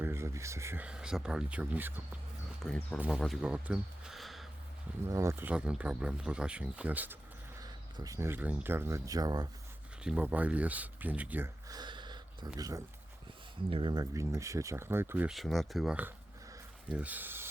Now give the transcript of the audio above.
Jeżeli chce się zapalić ognisko, poinformować go o tym. No ale to żaden problem, bo zasięg jest. Też nieźle internet działa. W T-Mobile jest 5G. Także nie wiem, jak w innych sieciach. No i tu jeszcze na tyłach jest.